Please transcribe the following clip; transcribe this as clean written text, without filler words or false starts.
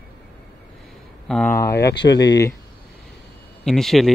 I actually initially